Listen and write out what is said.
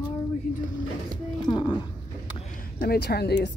We can do the next thing. Let me turn these.